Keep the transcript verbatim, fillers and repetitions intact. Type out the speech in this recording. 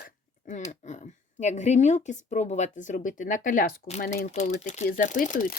як гримілки спробувати зробити на коляску. У мене інколи такі запитують.